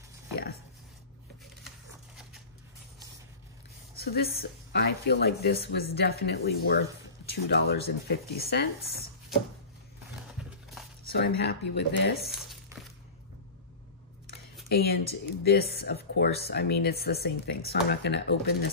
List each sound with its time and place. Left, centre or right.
3.9 s speech: left
11.1 s speech: left
14.2 s speech: left